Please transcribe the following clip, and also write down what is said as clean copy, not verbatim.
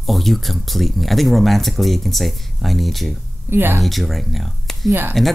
Oh, you complete me. I think romantically you can say, I need you. I Yeah. need you right now. Yeah. And that.